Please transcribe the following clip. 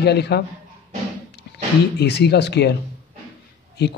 क्या लिखा कि AC का स्क्वायर।